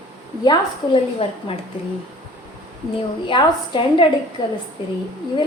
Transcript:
ಯಾವ ಸ್ಕೂಲಲ್ಲಿ ವರ್ಕ್ ಮಾಡ್ತೀರಿ, ನೀವು ಯಾವ ಸ್ಟ್ಯಾಂಡರ್ಡಿಗೆ ಕಲಿಸ್ತೀರಿ, ಇವೆಲ್ಲ.